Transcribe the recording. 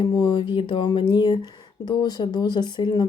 Відео мені дуже-дуже сильно.